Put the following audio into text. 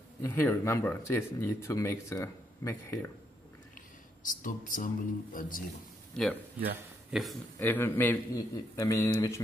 In here, remember this need to make here. Stop sampling at zero. Yeah. Yeah. If maybe I mean which.